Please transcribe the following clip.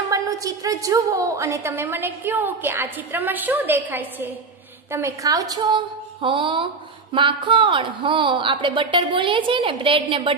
નંબરનું ચિત્ર જુઓ અને તમે મને કહો કે આ ચિત્રમાં શું દેખાય છે? તમે ખાવ છો? હા. માખણ? હા. આપણે બટર બોલીએ છીએ ને, બ્રેડને.